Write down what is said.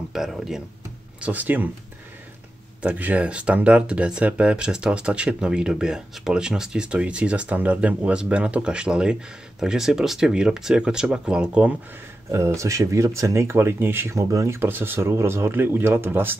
mAh. Co s tím? Takže standard DCP přestal stačit nový době. Společnosti stojící za standardem USB na to kašlali, takže si prostě výrobci jako třeba Qualcomm, což je výrobce nejkvalitnějších mobilních procesorů, rozhodli udělat vlastní.